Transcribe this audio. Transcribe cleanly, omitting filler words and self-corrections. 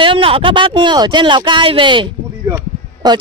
Hôm nọ các bác ở trên Lào Cai về. Ở.